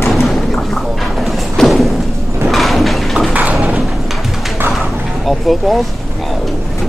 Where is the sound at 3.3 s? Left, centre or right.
Right.